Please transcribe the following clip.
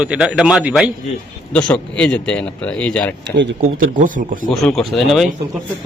এটা এটা মাদি ভাই। জি। দর্শক এই যে দেন আপনারা, এই যে আরেকটা, এই যে কবুতর গোসল করছে, গোসল করছে তাই না ভাই? গোসল করছে।